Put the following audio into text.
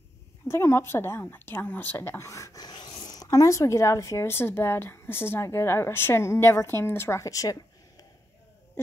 I think I'm upside down. Yeah, I'm upside down. I might as well get out of here. This is bad. This is not good. I should have never came in this rocket ship.